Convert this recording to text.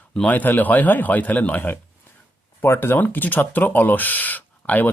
নয় থাকলে হয় হয়, হয় থাকলে নয় হয়। পরেরটা যেমন কিছু ছাত্র অলস, আই।